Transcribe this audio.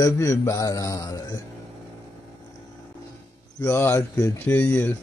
Love you, my darling. God continues.